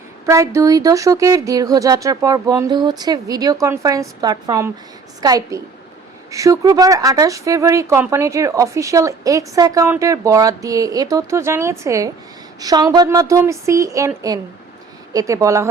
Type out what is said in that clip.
প্রায় 2 দশকের দীর্ঘ যাত্রার পর বন্ধ হচ্ছে video conference platform স্কাইপি। শুক্রবার 28 ফেব্রুয়ারি কোম্পানিটির অফিসিয়াল এক্স অ্যাকাউন্টের বরাত দিয়ে এ তথ্য জানিয়েছে সংবাদ মাধ্যম সিএনএন। এতে বলা।